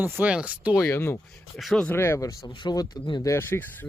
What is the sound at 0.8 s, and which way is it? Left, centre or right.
Speech, left.